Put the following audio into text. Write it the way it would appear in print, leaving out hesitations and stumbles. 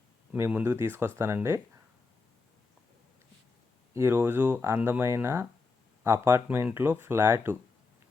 మీ ముందుకు తీసుకొస్తానండి. ఈరోజు అందమైన అపార్ట్మెంట్లో ఫ్లాటు.